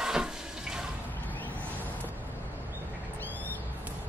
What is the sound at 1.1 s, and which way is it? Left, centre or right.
Vehicle, left.